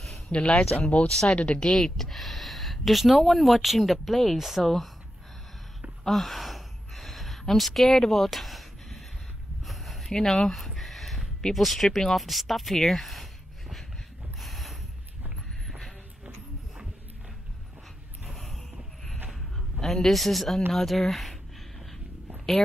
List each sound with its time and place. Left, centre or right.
0.3 s speech: centre
0.6 s speech: left
1.1 s speech: centre
6.0 s gasp: centre
9.7 s a sound: centre
11.5 s speech: centre
14.4 s mechanisms: centre
18.4 s vehicle: centre
19.8 s speech: centre